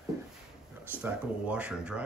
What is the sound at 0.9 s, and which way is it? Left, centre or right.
Speech, centre.